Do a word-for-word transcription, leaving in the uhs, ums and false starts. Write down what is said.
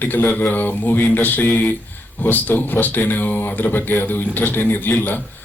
Particular movie industry ಹೊಸ್ತು. First ಏನು ಅದರ ಬಗ್ಗೆ ಅದು ಇಂಟ್ರೆಸ್ಟ್ ಏನು ಇರಲಿಲ್ಲ.